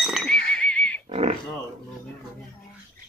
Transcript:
No,